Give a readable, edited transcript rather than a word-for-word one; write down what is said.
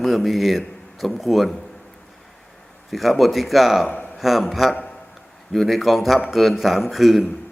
เมื่อมีเหตุสมควร สิกขาบทที่ 9 ห้ามพัก อยู่ในกองทัพเกิน3 คืน